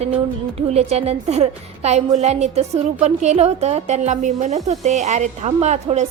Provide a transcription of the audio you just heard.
नेऊन ठेवल्याच्या नंतर काही मुलांनी तर सुरू पण केलं होतं. त्यांना मी म्हणत होते, अरे थांबा थोडं.